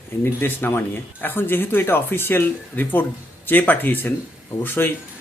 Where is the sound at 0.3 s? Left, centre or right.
Left.